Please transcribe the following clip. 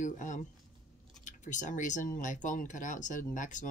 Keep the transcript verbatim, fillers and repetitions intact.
Um, for some reason, my phone cut out and said maximum.